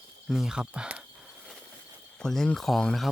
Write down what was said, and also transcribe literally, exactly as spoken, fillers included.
นี่ครับ คนเล่นของนะครับ